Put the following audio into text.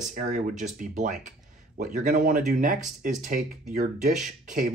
This area would just be blank. What you're going to want to do next is take your dish cable.